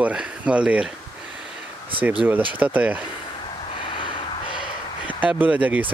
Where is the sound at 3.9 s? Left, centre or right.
Left.